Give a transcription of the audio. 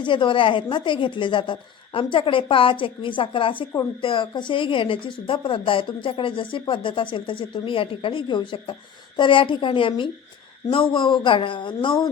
जे दोरे आहेत ना ते घेतले जातात. आमच्याकडे 5, 21, 11 असे कोणते कसेही घेण्याची सुद्धा पद्धत आहे. तुमच्याकडे जशी पद्धत असेल तसे तुम्ही या ठिकाणी घेऊ शकता. तर या ठिकाणी आम्ही 9.